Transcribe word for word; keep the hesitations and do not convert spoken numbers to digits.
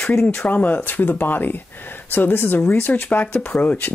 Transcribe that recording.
Treating trauma through the body. So this is a research-backed approach.